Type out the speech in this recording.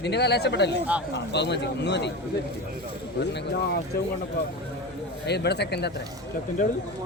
ഇതിന്റെ കലാശപ്പെടല്ലേ? അപ്പൊ അത് മതി, ഒന്ന് മതി. ഏയ്, ഇവിടെ സെക്കൻഡ് അത്ര.